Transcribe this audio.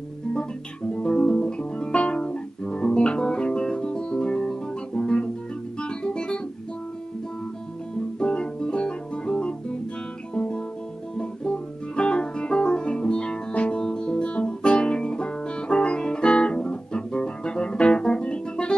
(no speech)